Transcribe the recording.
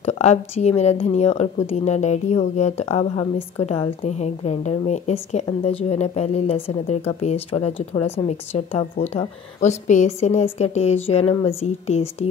तो अब जी ये मेरा धनिया और पुदीना रेडी हो गया। तो अब हम इसको डालते हैं ग्राइंडर में। इसके अंदर जो है ना पहले लहसुन अदरक का पेस्ट वाला जो थोड़ा सा मिक्सचर था वो था, उस पेस्ट से ना इसका टेस्ट जो है ना मज़ीद टेस्टी।